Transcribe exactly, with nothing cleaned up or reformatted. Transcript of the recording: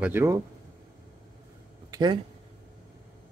마찬가지로 이렇게.